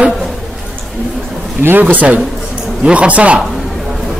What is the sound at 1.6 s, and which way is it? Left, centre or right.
A man's voice, right.